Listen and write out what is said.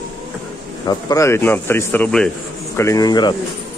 Отправить надо 300 рублей в Калининград.